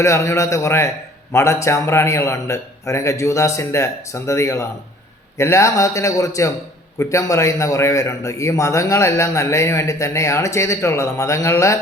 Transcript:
അറിഞ്ഞൂടാത്ത കുറേ മടച്ചാമ്പ്രാണികളുണ്ട്. അവരൊക്കെ ജൂദാസിന്റെ സന്തതികളാണ്. എല്ലാ മതത്തിനെ കുറിച്ചും കുറ്റം പറയുന്ന കുറേ പേരുണ്ട്. ഈ മതങ്ങളെല്ലാം നല്ലതിന് വേണ്ടി തന്നെയാണ് ചെയ്തിട്ടുള്ളത്. മതങ്ങളിൽ